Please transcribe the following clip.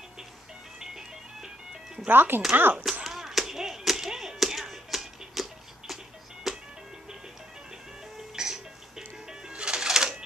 Rockin' out.